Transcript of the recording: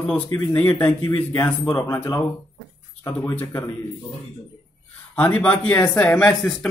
लो, उसकी भी नहीं है टैंकी भी, गैस भरो, अपना चलाओ, उसका तो कोई चक्कर नहीं है जी। दोनों चीजों के। हाँ जी, बाकी ऐसा है, मैं सिस्टम।